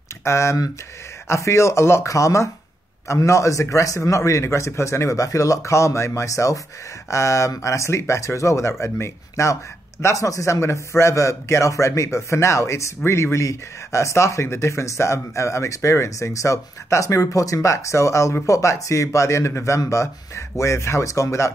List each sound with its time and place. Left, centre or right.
0.2 s a man's voice: left